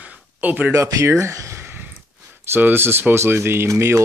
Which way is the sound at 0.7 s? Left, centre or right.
Right.